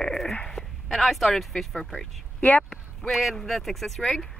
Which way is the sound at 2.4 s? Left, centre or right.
Left.